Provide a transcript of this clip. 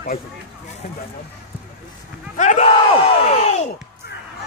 Both of them. That one. Handball!